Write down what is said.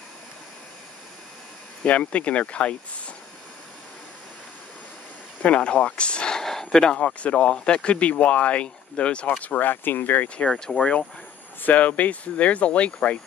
Yeah, I'm thinking they're kites. They're not hawks. They're not hawks at all. That could be why those hawks were acting very territorial. So basically, there's a lake right